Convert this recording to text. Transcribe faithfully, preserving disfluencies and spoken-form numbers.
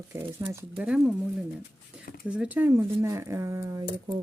Окей, значить, беремо муліне. Зазвичай муліне, якого